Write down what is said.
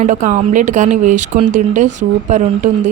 And ఒక omelette కానీ వేసుకొని తింటే సూపర్ ఉంటుంది.